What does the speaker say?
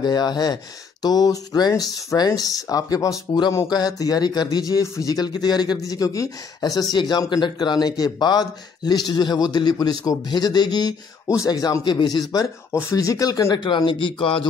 गया है। तो स्टूडेंट्स, फ्रेंड्स, आपके पास पूरा मौका है, तैयारी कर दीजिए, फिजिकल की तैयारी कर दीजिए, क्योंकि SSC exam conduct कराने के बाद लिस्ट जो है वो दिल्ली पुलिस को भेज देगी उस एग्जाम के बेसिस पर। और फिजिकल कंडक्ट कराने की का जो